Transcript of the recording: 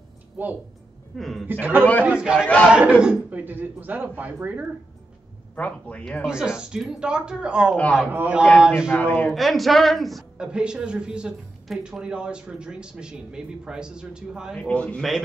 Whoa. He's got a gun. Wait, was that a vibrator? Probably, yeah. He's a student doctor? Oh, my gosh. Get him out of here. Interns! A patient has refused to pay $20 for a drinks machine. Maybe prices are too high? Well, maybe.